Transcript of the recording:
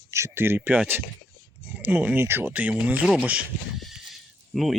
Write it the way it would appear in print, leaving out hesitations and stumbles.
4-5. Ну, нічого ти йому не зробиш. Ну.